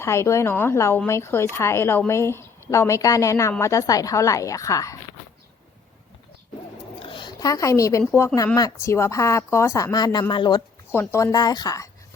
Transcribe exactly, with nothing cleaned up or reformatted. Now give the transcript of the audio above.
ช้ด้วยเนาะเราไม่เคยใช้เราไม่เราไม่กล้าแนะนำว่าจะใส่เท่าไหร่อะค่ะ ถ้าใครมีเป็นพวกน้ำหมักชีวภาพก็สามารถนำมาลดโคนต้นได้ค่ะ